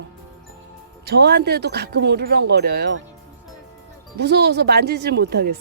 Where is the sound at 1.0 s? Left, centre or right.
Right.